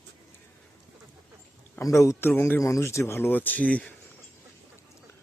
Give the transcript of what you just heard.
আমরা উত্তরবঙ্গের মানুষ যে ভালো আছি।